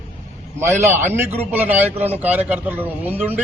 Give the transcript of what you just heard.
మహిళా అన్ని గ్రూపుల నాయకులను, కార్యకర్తలను ముందుండి.